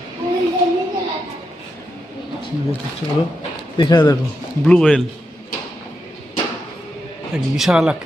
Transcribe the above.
ঠিক আছে, চলো। এখানে দেখো ব্লু হোয়েল, এক বিশাল।